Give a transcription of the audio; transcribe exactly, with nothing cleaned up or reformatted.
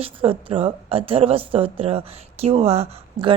स्तोत्र, अथर्व स्तोत्र किंवा.